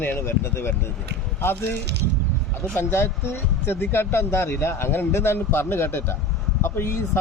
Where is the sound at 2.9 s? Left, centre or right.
Left.